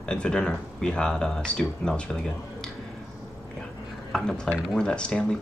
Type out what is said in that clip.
And for dinner, we had stew, and that was really good. Yeah, I'm gonna play more of that Stanley.